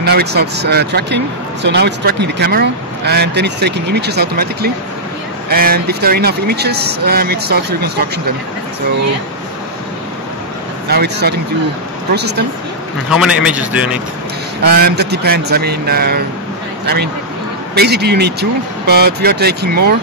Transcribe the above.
Now it starts tracking. So now it's tracking the camera, and then it's taking images automatically. And if there are enough images, it starts reconstruction then. So now it's starting to process them. How many images do you need? That depends. I mean, basically you need two, but we are taking more.